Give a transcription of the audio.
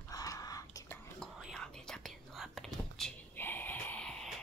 Que vergonha, ver a pessoa print. É.